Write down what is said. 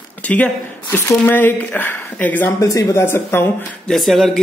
ठीक है, इसको मैं एक एग्जाम्पल से ही बता सकता हूं। जैसे अगर